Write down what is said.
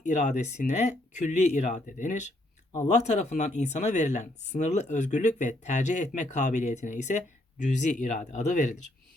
İradesine külli irade denir. Allah tarafından insana verilen sınırlı özgürlük ve tercih etme kabiliyetine ise cüzi irade adı verilir.